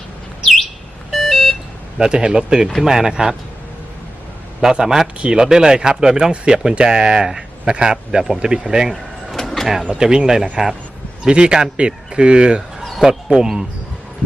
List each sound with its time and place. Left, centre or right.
1.1 s a sound: centre
2.0 s speech: right
4.6 s speech: centre
6.3 s speech: right
9.3 s vehicle: centre
9.9 s speech: centre
12.8 s a sound: centre
13.3 s speech: centre